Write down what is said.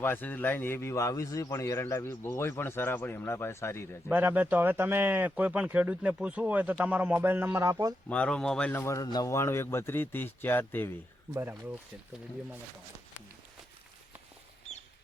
પાસે લાઈન એ બી વાવી છે, પણ એરંડા બી બહુ પણ સારા, પણ એમના પાસે સારી રહે છે. બરાબર. તો હવે તમે કોઈ પણ ખેડૂતને પૂછવું હોય તો તમારો મોબાઈલ નંબર આપો. મારો મોબાઈલ નંબર 99132 30423. બરાબર, ઓકે. તો વિડીયોમાં બતાવો.